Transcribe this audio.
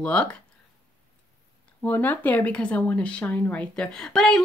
Look. Well, not there because I want to shine right there. But I